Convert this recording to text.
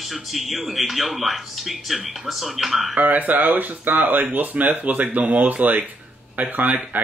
To you in your life. Speak to me. What's on your mind? Alright, so I always just thought like Will Smith was like the most like iconic.